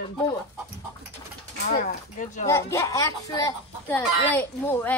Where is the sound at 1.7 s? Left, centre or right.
Left.